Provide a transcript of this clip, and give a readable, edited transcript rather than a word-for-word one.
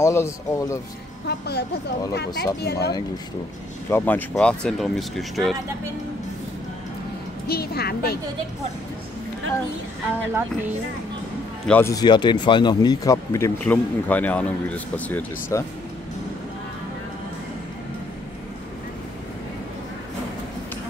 All of พอเปิดผสม All of a sudden, mein Englisch, du. Ich glaube, mein Sprachzentrum ist gestört. อาจจะเป็น พี่ถามเด็ก เจอแจ็คพอตล็อตนี้ เออล็อตนี้ Ja, also sie hat den Fall noch nie gehabt mit dem Klumpen. Keine Ahnung, wie das passiert ist. Da?